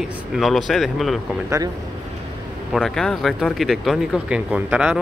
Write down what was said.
No lo sé, déjenmelo en los comentarios. Por acá, restos arquitectónicos que encontraron.